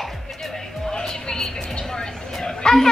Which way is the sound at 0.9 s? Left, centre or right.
Left.